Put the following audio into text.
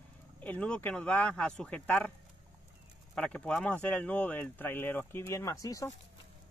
El nudo que nos va a sujetar para que podamos hacer el nudo del trailero. Aquí bien macizo.